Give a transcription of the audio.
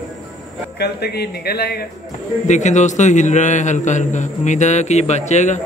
कल तक ये निकल आएगा। देखें दोस्तों, हिल रहा है हल्का हल्का, उम्मीद है कि ये बच जाएगा।